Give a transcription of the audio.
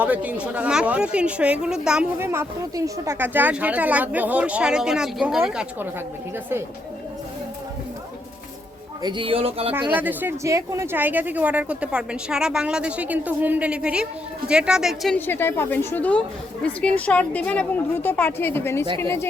হবে 300 টাকা। মাত্র 300। এগুলোর দাম হবে মাত্র 300 টাকা। যার যেটা লাগবে, ফুল 3.5 হাত বহর। কাজ করা থাকবে, ঠিক আছে? এই যে ইয়েলো কালার। বাংলাদেশের যে কোনো জায়গা থেকে অর্ডার করতে পারবেন। সারা বাংলাদেশে কিন্তু হোম ডেলিভারি। যেটা দেখছেন সেটাই পাবেন। শুধু স্ক্রিনশট দিবেন এবং দ্রুত পাঠিয়ে দিবেন। স্ক্রিনে যে।